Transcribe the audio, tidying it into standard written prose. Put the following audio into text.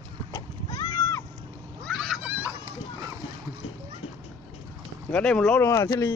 Nqa dej mus laub rau thiaj li.